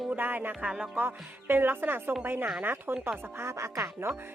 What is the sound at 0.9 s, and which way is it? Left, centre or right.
Speech, right.